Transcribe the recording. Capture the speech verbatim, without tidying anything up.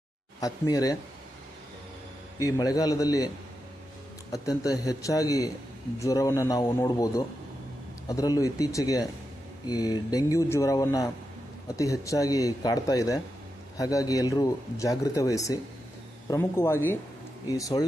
ಆತ್ಮೀಯರೇ, ಈ ಮಳೆಗಾಲದಲ್ಲಿ ಅತ್ಯಂತ ಹೆಚ್ಚಾಗಿ ಜ್ವರವನ್ನು ನಾವು ನೋಡ್ಬೋದು. ಅದರಲ್ಲೂ ಇತ್ತೀಚೆಗೆ ಈ ಡೆಂಗ್ಯೂ ಜ್ವರವನ್ನು ಅತಿ ಹೆಚ್ಚಾಗಿ ಕಾಡ್ತಾ ಇದೆ. ಹಾಗಾಗಿ ಎಲ್ಲರೂ ಜಾಗೃತೆ ವಹಿಸಿ. ಪ್ರಮುಖವಾಗಿ ಈ ಸೊಳ್ಳೆ.